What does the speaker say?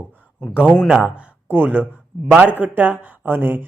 ઘઉંના કુલ 12 કટ્ટા અને.